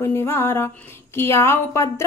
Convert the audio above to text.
निवारा। किया उपद्रव।